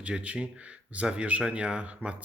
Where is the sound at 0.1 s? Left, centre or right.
Centre.